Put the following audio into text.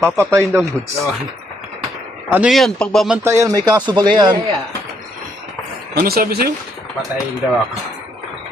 Papatayin daw, Lods. Ano yan? Pagbamanta yan, may kaso ba yan? Kaya, Ano sabi sa'yo? Patayin daw ako.